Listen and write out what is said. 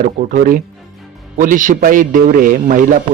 कोठोरी, police शिपाई देवरे, महिला.